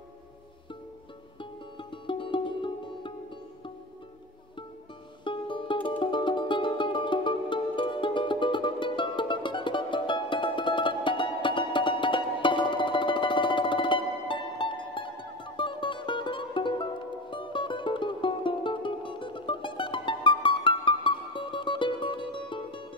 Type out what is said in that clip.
(no speech)